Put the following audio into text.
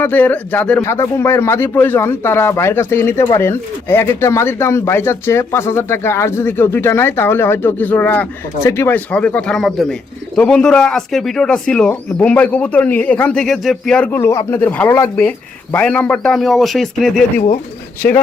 আপনাদের যাদের সাদা বোম্বাইয়ের মাদি প্রয়োজন তারা ভাইয়ের কাছ থেকে নিতে পারেন। এক একটা মাদির দাম ভাই চাচ্ছে 5000 টাকা, আর যদি কেউ দুইটা নেয় তাহলে হয়তো কিছুটা স্যাক্রিফাইস হবে কথার মাধ্যমে। তো বন্ধুরা, আজকের ভিডিওটা ছিল বোম্বাই কবুতর নিয়ে। এখান থেকে যে পেয়ারগুলো আপনাদের ভালো লাগবে, ভাইয়ের নাম্বারটা আমি অবশ্যই স্ক্রিনে দিয়ে দিব, সেখানে।